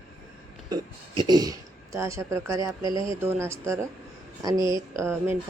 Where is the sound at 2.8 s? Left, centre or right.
Left.